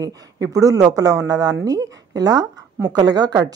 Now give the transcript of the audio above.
ఇప్పుడు లోపల ఉన్నదాన్ని ఇలా ముక్కలుగా కట్